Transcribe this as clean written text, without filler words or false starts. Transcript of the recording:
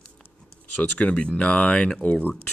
So it's going to be 9 over